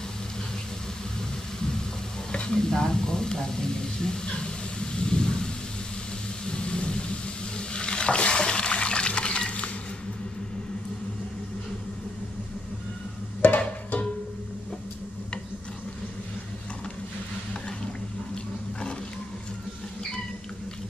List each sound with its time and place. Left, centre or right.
2.3 s speech: left
4.7 s a sound: left
6.4 s vehicle: left
7.5 s water: left
13.6 s music: left
18.3 s roaring cats: left